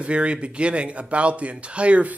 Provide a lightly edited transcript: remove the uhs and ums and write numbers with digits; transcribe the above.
Very beginning about the entire